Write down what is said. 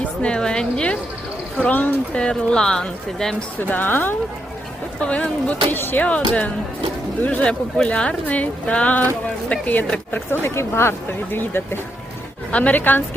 Діснейленді Фронтерланд. Йдемо сюди. Тут повинен бути ще один дуже популярний та такий атракціон, який варто відвідати. Американський.